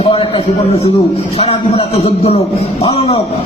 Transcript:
হওয়ার একটা সুবর্ণ সুযোগ। সারা জীবন এত যোগ্য লোক, ভালো লোক।